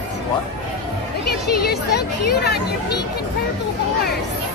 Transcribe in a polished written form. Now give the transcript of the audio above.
What? Look at you, you're so cute on your pink and purple horse.